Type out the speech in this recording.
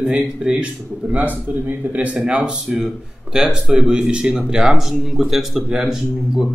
Eiti prie ištakų. Pirmiausia, turime eiti prie seniausių tekstų, jeigu išeina prie amžininkų tekstų, prie amžininkų.